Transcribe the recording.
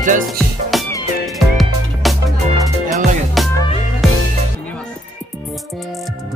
Just কেমন লাগে? চিংড়ি মাছ।